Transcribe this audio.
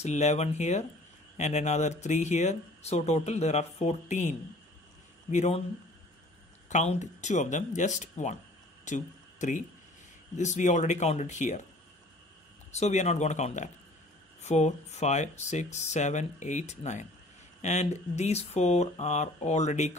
11 here and another 3 here. So total there are 14. We don't count two of them, just 1, 2, 3. This we already counted here. So we are not going to count that. 4, 5, 6, 7, 8, 9. And these 4 are already